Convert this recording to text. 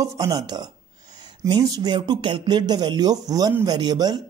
Of another. Means we have to calculate the value of one variable.